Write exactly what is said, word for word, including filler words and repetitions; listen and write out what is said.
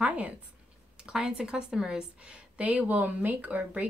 Clients, clients and customers, they will make or break.